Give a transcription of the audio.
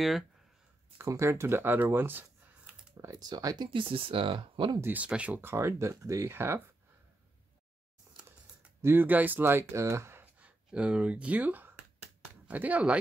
Here compared to the other ones. Right, so I think this is one of the special card that they have. Do you guys like Ryu? I think I like.